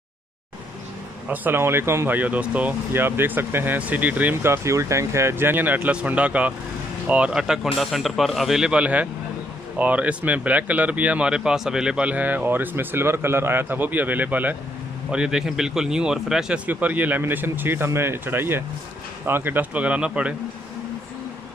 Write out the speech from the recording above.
अस्सलाम वालेकुम भाइयों दोस्तों, ये आप देख सकते हैं CD dream का फ्यूल टैंक है, जेन्युइन एटलस होंडा का और अटक होंडा सेंटर पर अवेलेबल है। और इसमें ब्लैक कलर भी हमारे पास अवेलेबल है और इसमें सिल्वर कलर आया था वो भी अवेलेबल है। और ये देखें बिल्कुल न्यू और फ्रेश है। इसके ऊपर ये लेमिनेशन शीट हमने चढ़ाई है ताकि डस्ट वगैरह ना पड़े।